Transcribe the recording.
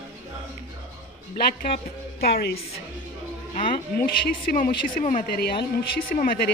Black Up Paris. ¿Ah? Muchísimo, muchísimo material, muchísimo material.